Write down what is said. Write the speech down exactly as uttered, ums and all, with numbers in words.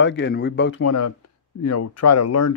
And we both want to, you know, try to learn.